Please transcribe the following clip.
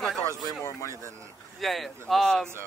My car is way more money than. Yeah.